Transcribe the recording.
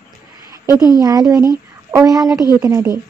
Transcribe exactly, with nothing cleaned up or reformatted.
ඉතින් යාළුවනේ, ඔයාලට හිතෙන දේ.